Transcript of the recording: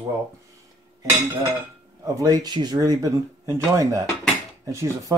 Well. And of late, she's really been enjoying that. And she's a fun